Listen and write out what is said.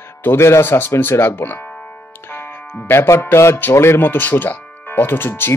তোদের আর সাসপেন্সে রাখবো না। ব্যাপারটা জলের মতো সোজা, অথচ।